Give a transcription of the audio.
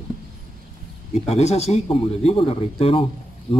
Y tan es así, como les digo, les reitero,